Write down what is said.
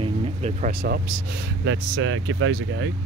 The press ups. Let's give those a go.